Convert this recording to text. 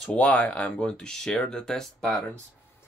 That's why I'm going to share the test patterns.